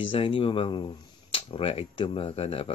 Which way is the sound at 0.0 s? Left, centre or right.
Left.